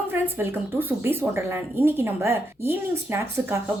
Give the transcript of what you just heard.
Friends, welcome to Subi's Wonderland. இன்னைக்கு நம்ம evening ஸ்நாக்ஸுக்காக